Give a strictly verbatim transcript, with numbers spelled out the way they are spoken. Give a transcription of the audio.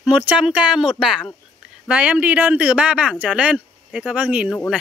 một trăm k một bảng. Và em đi đơn từ ba bảng trở lên. Đây các bác nhìn nụ này.